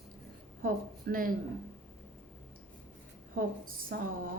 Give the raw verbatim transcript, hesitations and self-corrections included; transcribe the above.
หกหนึ่ง หกสอง